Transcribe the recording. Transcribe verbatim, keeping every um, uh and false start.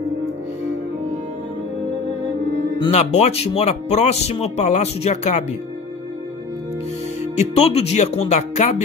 Nabote mora próximo ao palácio de Acabe. E todo dia, quando Acabe